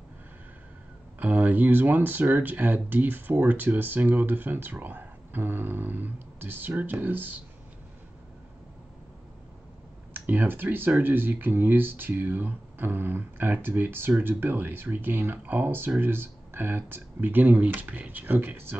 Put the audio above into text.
Use one surge, add D4 to a single defense roll. The surges. You have 3 surges you can use to activate surge abilities. Regain all surges at beginning of each page. Okay, so